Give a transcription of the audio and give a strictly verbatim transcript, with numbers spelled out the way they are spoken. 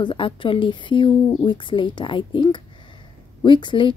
Was actually few weeks later, I think weeks later.